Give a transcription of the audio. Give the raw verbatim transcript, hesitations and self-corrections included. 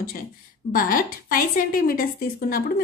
వచ్చాయి. But five centimetres తీసుకున్నప్పుడు.